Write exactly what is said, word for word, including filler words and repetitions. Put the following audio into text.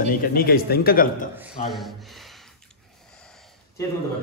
నీకే నీకే ఇస్తా, ఇంకా కలుపుతా. ఆగండి. చేతి ముందు.